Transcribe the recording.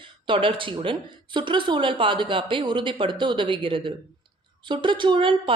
தொடர்ச்சியுடன் சுற்றுச்சூழல் பாதுகாப்பை உறுதிப்படுத்த உதவுகிறது. சுற்றுச்சூழல்.